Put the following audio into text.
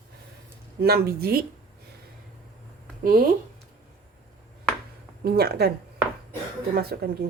6 biji. Ni minyak kan. Kita masukkan begini.